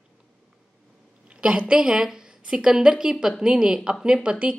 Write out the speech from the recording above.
कहते हैं सिकंदर की पत्नी ने अपने पति।